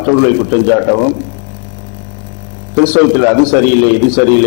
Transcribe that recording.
மற்றவர்களை குற்றஞ்சாட்டவும், கிறிஸ்தவத்தில் அது சரியில்லை இது சரியில்லை.